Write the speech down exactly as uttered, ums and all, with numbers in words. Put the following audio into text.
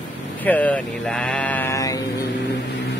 Kenilai.